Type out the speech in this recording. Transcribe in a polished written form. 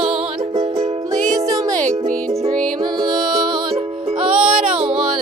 Please don't make me dream alone. Oh, I don't wanna.